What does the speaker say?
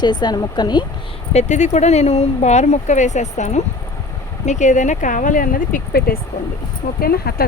చేశాను మొక్కని. ప్రతిదీ కూడా నేను బారు మొక్క వేసేస్తాను. మీకు ఏదైనా కావాలి అన్నది పిక్ పెట్టేసుకోండి, ఓకేనా? అట్లా.